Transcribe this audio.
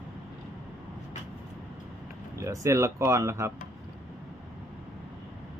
เหลือเส้นละก้อนแล้วครับ